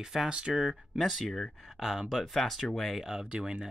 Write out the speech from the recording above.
Faster, messier, but faster way of doing this.